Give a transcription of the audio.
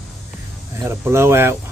I had a blowout.